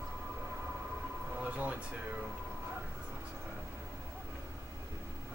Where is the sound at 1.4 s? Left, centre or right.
Centre.